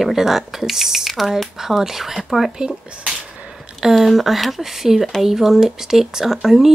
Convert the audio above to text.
Get rid of that because I hardly wear bright pinks. I have a few Avon lipsticks. I only